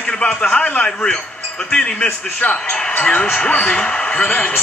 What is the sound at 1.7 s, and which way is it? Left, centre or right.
Speech, centre.